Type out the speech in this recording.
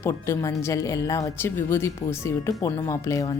பொட்டு மஞ்சள் எல்லாம் வச்சு விபூதி பூசி விட்டு பொண்ணு மாப்பிள்ளையை வந்து.